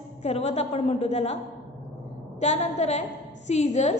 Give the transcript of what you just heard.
खरवत आपण म्हणतो त्याला. त्यानंतर आहे सीझर्स.